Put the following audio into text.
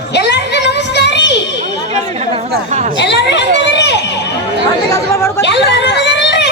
ಎಲ್ಲರಿಗೂ ನಮಸ್ಕಾರ ರೀ. ಎಲ್ಲರೂ ಹೆಂಗದ್ರಿ? ಎಲ್ಲರೂ ಆರಾಮದಾರಲ್ರಿ?